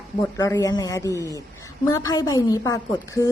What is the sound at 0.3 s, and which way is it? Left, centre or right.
A woman's voice, centre.